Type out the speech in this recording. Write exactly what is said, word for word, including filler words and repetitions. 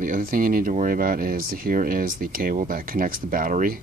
The other thing you need to worry about is here is the cable that connects the battery.